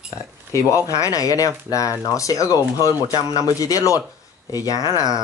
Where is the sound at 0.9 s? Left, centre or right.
Left.